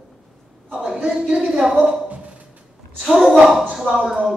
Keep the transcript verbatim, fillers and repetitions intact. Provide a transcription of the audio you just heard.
아까 이렇게, 이렇게 돼갖고 서로가 서방 올라온.